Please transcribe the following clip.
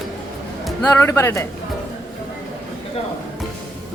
എന്നാ ഒരെണ്ണം കൂടി പറയട്ടെ.